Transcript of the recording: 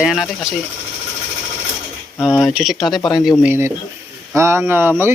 Ayan natin kasi check natin para hindi uminit. Ang